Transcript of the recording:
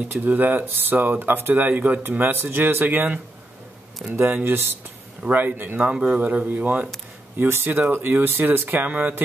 To do that. So after that you go to messages again, and then just write a number, whatever you want. You see this camera thing.